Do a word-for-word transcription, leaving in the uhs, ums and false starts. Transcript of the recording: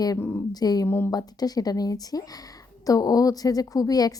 যে মোমবাতিটা সেটা নিয়েছি। তো ও হচ্ছে যে খুবই।